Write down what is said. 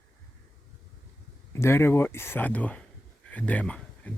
Дерево із саду Едема.